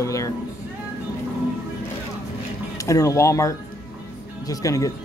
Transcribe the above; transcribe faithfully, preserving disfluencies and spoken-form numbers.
Over there. I don't know, Walmart. I'm just gonna get.